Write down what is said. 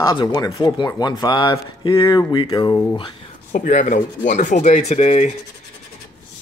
Odds are 1 in 4.15. Here we go. Hope you're having a wonderful day today.